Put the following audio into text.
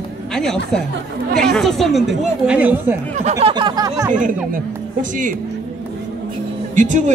아니, 없어요. 그러니까 있었었는데. 뭐야, 아니, 없어요. 장난, 장난. 혹시 유튜브.